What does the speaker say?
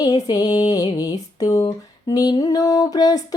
సేవిస్తూ నిన్ను.